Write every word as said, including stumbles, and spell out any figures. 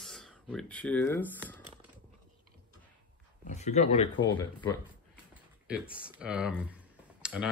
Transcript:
Which is, I forgot what I called it, but it's um, an